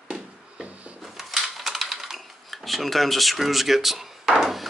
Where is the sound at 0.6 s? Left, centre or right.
Right.